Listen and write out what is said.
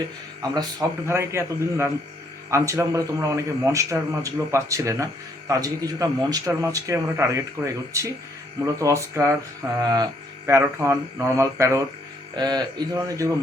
আমরা soft variety এতদিন আনছিলাম বলে তোমরা অনেকে মনস্টার মাছগুলো পাচ্ছিলে না। তো আজকে কিছুটা মনস্টার মাছকে আমরা টার্গেট করে এগোচ্ছি। মূলত অস্কার, প্যারোটন, নর্মাল প্যারট, এই ধরনের যেগুলো।